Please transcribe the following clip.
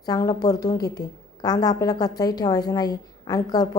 चांगला परतून घेते. कांदा आपल्याला कच्चाही ठेवायचा नाही आणि करपा.